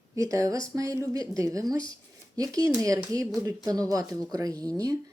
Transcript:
Вітаю вас, мої любі! Дивимось, які енергії будуть панувати в Україні.